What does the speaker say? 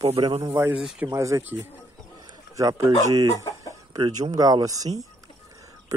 Problema não vai existir mais aqui. Já perdi um galo assim.